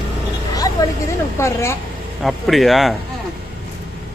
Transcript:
கால் வலிக்குதுன்னு உட்கார்றேன். அப்படியா?